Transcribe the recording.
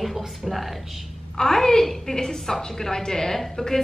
Or splurge? I think this is such a good idea because